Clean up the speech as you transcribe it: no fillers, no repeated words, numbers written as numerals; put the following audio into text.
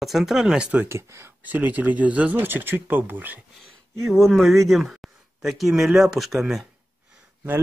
По центральной стойке усилитель идет зазорчик чуть побольше. И вон мы видим такими ляпушками.